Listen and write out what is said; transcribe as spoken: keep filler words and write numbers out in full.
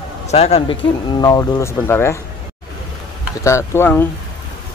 Saya akan bikin nol dulu sebentar ya. Kita tuang.